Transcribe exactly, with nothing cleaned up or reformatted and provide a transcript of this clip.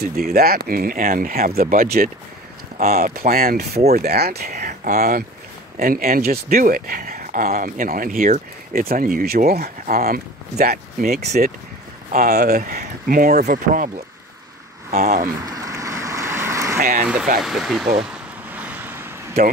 To do that and, and have the budget uh, planned for that, uh, and, and just do it. Um, you know, and here it's unusual. Um, that makes it uh, more of a problem. Um, and the fact that people don't